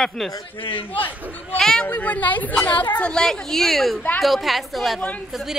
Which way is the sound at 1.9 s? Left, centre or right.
Left.